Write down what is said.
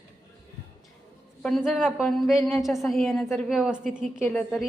पण जर आपण बेलण्याच्या साहाय्याने जर व्यवस्थित ही केलं तर.